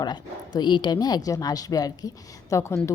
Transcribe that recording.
তো এই টাইমে একজন আসবে আর কি, তখন।